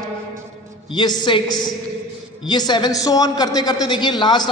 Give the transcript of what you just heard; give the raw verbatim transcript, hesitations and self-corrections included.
ये सिक्स, ये seven, so on करते करते देखिए लास्ट।